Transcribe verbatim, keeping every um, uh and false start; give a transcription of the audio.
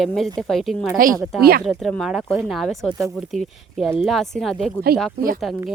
ಎಮ್ಮೆ ಜೊತೆ ಫೈಟಿಂಗ್ ಮಾಡೋಕ್ಕಾಗುತ್ತಾ? ಅದ್ರ ಹತ್ರ ಮಾಡೋಕ್ಕೋದ್ರೆ ನಾವೇ ಸೋತೋಗ್ಬಿಡ್ತೀವಿ. ಎಲ್ಲ ಹಸಿನ ಅದೇ ಗುದ್ದಾಕ್ಬಿಡುತ್ತೆ ಹಂಗೆ.